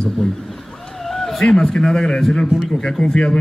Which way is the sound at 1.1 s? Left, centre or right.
Centre.